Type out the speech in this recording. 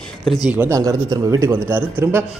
திருச்சிக்கு வந்து அங்கேருந்து திரும்ப வீட்டுக்கு வந்துட்டார். திரும்ப